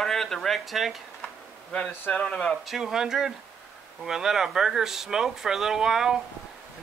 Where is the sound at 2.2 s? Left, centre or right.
Centre.